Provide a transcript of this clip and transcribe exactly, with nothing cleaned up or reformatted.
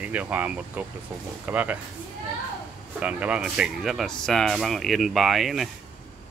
Điều hòa một cục để phục vụ các bác ạ. Còn các bác ở tỉnh rất là xa, bác ở Yên Bái này.